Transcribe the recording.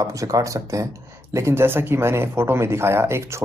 आप उसे काट सकते हैं। लेकिन जैसा कि मैंने फ़ोटो में दिखाया, एक।